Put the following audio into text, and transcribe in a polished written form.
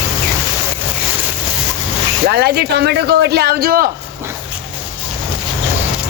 Lalaji, tomato કહો એટલે આવજો.